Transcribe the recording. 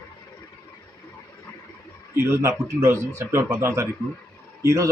ఈరోజు నా పుట్టినరోజు, సెప్టెంబర్ 14 తారీఖు. ఈరోజు.